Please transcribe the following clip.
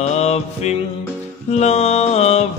Love Him, love.